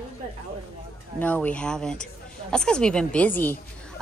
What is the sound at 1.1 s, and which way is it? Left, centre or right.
A woman's voice, centre.